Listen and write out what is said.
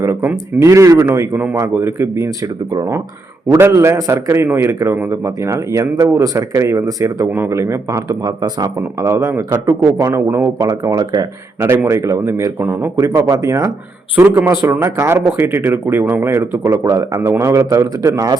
இருக்கும். நீரிழிவு நோய் குணமாகுவதற்கு பீன்ஸ் எடுத்துக்கொள்ளணும். உடலில் சர்க்கரை நோய் இருக்கிறவங்க வந்து பார்த்தீங்கன்னா எந்த ஒரு சர்க்கரையை வந்து சேர்த்த உணவுகளையுமே பார்த்து பார்த்து தான் சாப்பிடணும். அதாவது அவங்க கட்டுக்கோப்பான உணவு பழக்க வழக்க நடைமுறைகளை வந்து மேற்கொள்ளணும். குறிப்பாக பார்த்தீங்கன்னா சுருக்கமாக சொல்லணும்னா கார்போஹைட்ரேட் இருக்கக்கூடிய உணவுகளை எடுத்துக்கொள்ளக்கூடாது. அந்த உணவுகளை தவிர்த்துட்டு நார்